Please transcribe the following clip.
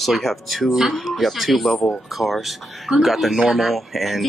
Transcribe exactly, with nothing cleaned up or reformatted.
So you have two, you have two level cars. You got the normal and